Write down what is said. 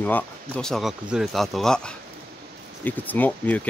には土砂が崩れた跡がいくつも見受け。